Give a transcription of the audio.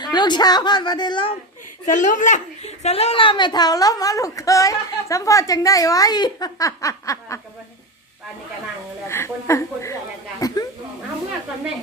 ລູກສາວຮອດບໍ່ໄດ້ລົມ ສະຫຼຸບແລ້ວ ສະຫຼຸບແລ້ວແມ່ເຖົ້າລົມເອົາລູກເຂີຍ ສຳພໍຈັ່ງໄດ້ໄວ. ປານນີ້ກໍນັ່ງແລ້ວ ຄົນເອື້ອຍແລ້ວກໍເອົາເມືອກ່ອນແມ່